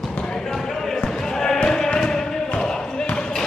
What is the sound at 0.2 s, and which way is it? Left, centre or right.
Basketball bounce, centre.